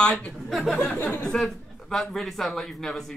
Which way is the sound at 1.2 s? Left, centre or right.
Centre.